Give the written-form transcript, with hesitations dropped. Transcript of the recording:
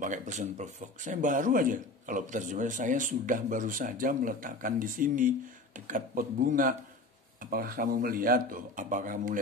Pakai present perfect. Saya baru aja. Kalau terjemah, saya sudah baru saja meletakkan di sini dekat pot bunga. Apakah kamu melihat tuh? Apakah kamu melihat?